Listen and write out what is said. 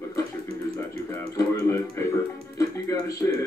Cross your fingers that you have toilet paper. If you got a shit.